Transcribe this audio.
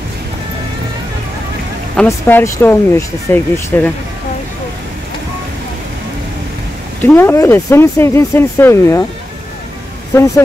Ama siparişte olmuyor işte sevgi işleri. Dünya böyle. Senin sevdiğin seni sevmiyor. Seni